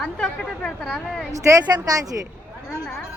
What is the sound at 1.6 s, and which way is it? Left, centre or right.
Speech, right.